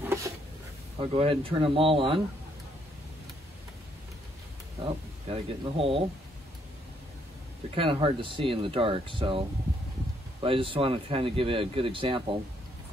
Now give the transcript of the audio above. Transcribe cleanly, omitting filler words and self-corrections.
I'll go ahead and turn them all on. Oh, gotta get in the hole. They're kind of hard to see in the dark, so, but I just want to kind of give you a good example.